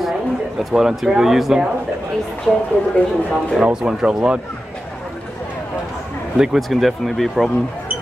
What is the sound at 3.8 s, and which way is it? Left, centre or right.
Speech, centre.